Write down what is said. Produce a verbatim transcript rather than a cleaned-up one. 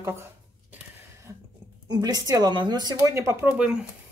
Как блестела она. Но сегодня попробуем.